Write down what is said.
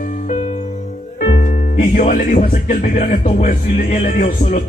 Y Jehová le dijo a Ezequiel: vivirán estos huesos. Y él le dijo: solo